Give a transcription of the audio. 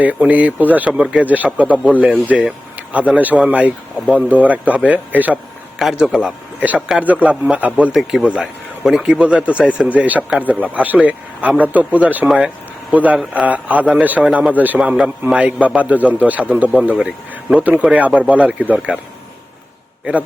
উনি পূজা সম্পর্কে যে সব কথা বললেন যে আজানের সময় মাইক বন্ধ রাখতে হবে, এসব কার্যকলাপ বলতে কি বোঝায়, উনি কি বোঝাতে চাইছেন যে এসব কার্যকলাপ? আসলে আমরা তো পূজার সময়, পূজার আজানের সময়, নামাজের সময় আমরা মাইক বা বাদ্যযন্ত্র সাধারণত বন্ধ করি, নতুন করে আবার বলার কি দরকার? এটা।